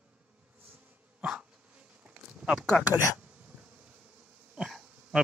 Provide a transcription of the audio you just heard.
Обкакали.